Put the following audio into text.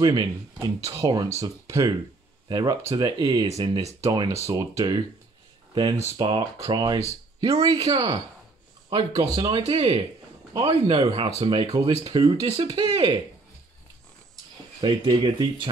Swimming in torrents of poo. They're up to their ears in this dinosaur do. Then Spark cries, "Eureka! I've got an idea. I know how to make all this poo disappear." They dig a deep